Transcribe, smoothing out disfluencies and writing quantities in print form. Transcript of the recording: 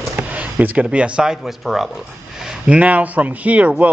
It's going to be a sideways parabola. Now from here, well,